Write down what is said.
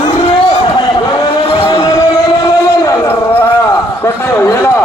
కొట్టు, ఎలా?